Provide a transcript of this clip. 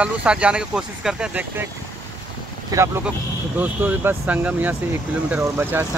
Side जाने की कोशिश करते हैं, देखते हैं फिर आप लोगों को। तो दोस्तों बस संगम यहाँ से 1 किलोमीटर और बचा है।